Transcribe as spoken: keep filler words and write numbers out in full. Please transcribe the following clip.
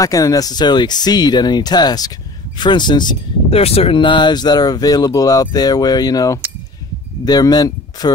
Not gonna necessarily exceed at any task. For instance, there are certain knives that are available out there where, you know, they're meant for